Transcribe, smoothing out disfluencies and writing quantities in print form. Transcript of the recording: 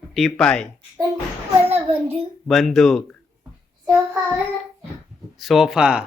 Teapoy. બંદૂક. Sofa.